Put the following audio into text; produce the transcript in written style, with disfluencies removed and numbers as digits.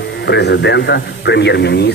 Президента, прем'єр-міністра.